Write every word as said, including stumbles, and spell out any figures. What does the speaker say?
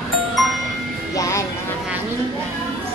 Yan, mga hanging plants.